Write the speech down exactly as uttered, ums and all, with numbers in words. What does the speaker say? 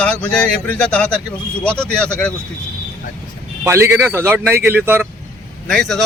म्हणजे एप्रिलच्या दहा तारखेपासून सुरुवात होते या सगळ्या गोष्टीची. पालिकेने सजावट नाही केली तर? नाही सजावट.